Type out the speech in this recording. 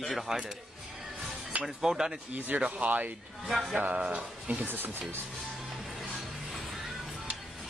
Easier to hide it. When it's well done, it's easier to hide inconsistencies.